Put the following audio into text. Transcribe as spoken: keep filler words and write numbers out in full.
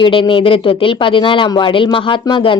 നേതൃത്വത്തിൽ പതിനാലാം വാർഡിൽ മഹാത്മാഗാന്ധി.